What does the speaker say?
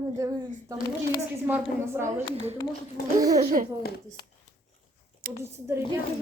Там київський з Марком насрали. Бо тому що тут може обвалитись. Отже, це дерев'яне.